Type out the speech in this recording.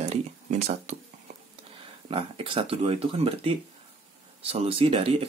Dari min 1. Nah, X12 itu kan berarti solusi dari.